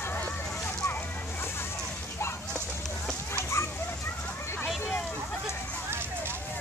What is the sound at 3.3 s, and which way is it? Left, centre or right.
Dog, left.